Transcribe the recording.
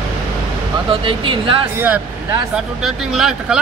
Cutout 18, last. Yes. Last. Cutout 18 last.